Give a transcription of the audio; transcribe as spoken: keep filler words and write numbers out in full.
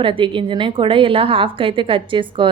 ప్రతి గింజని కూడా ఇలా హాఫ్కి అయితే కట్ చేసుకోవాలి.